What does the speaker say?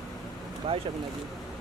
Bye Shabina ji.